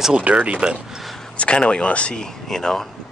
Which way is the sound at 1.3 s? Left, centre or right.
Left.